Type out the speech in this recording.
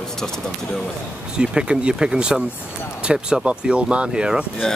It's tough for them to deal with. So you're picking some tips up off the old man here, huh? Yeah.